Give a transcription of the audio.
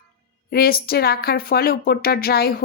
রেস্টে রাখার ফলে উপরটা ড্রাই।